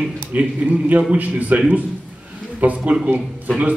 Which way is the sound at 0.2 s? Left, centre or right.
Right.